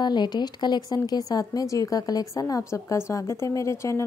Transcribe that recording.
Latest collection के साथ में जीविका कलेक्शन। आप सबका स्वागत है मेरे चैनल।